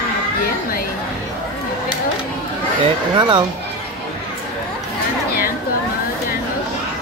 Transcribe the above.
Một dĩa mì, một cái ớt. Kiệt ăn hết không? Ở nhà ăn cơm mà cho ăn ớt.